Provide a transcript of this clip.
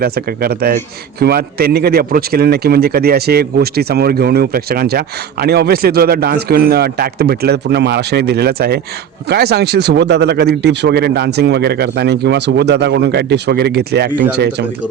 असं करतायत किंवा त्यांनी कधी अप्रोच केले नाही की म्हणजे कधी असे गोष्टी समोर घेऊन येऊ प्रेक्षकांच्या? आणि ऑब्व्हियसली तो आता डान्स घेऊन टॅग तर भेटला, पूर्ण महाराष्ट्राने दिलेलाच आहे. काय सांगशील सुबोध दादाला कधी टिप्स वगैरे डान्सिंग वगैरे करताना किंवा सुबोध दादाकडून काय टिप्स वगैरे घेतले ॲक्टिंगच्या याच्यामध्ये?